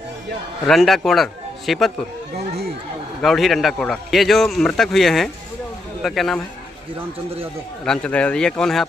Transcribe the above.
रंडा कोड़र, सीपतपुर, गौढ़ी रंडा कोड़र। ये जो मृतक हुए हैं उनका क्या नाम है? जी रामचंद्र यादव। रामचंद्र यादव। ये कौन है?